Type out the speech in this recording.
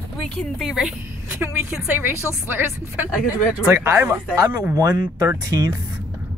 We can say racial slurs in front of him. It's like I'm 1/13th.